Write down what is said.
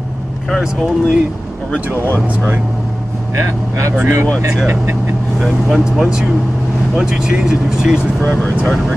Cars only original ones, right? Yeah, or new ones, yeah. And once you change it, you've changed it forever. It's hard to